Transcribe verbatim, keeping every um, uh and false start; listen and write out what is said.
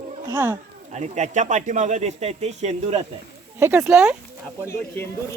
हा. आणि त्याच्या पाठीमागं दिसतंय ते शेंदुराचं आहे. हे कसलं आहे? आपण जो शेंदूर.